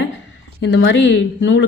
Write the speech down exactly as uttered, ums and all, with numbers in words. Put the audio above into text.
இந்த மாதிரி நூல்.